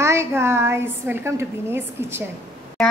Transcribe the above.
Hi guys, welcome to Bini's Kitchen.